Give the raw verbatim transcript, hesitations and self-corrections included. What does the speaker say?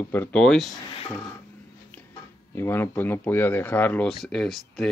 Super Toys. Y bueno, pues no podía dejarlos. Este.